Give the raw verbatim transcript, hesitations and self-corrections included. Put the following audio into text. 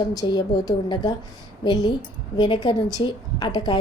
చేయబోతూ ఉండగా వెళ్ళి వెనక నుంచి అటకాయ.